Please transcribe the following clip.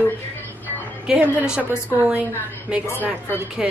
Get him finished up with schooling, make a snack for the kids.